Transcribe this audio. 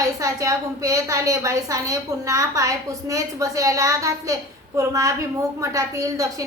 बाईसाच्या गुंफेत आले. बाईसाने पुन्हा पाय पुसणेच बसायला घातले. पूर्वाभिमुख मठातील दक्षिण.